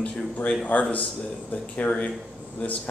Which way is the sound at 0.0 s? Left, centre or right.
Left.